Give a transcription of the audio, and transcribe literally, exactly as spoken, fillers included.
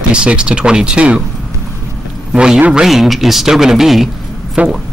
fifty-six to twenty-two, well, your range is still gonna be four.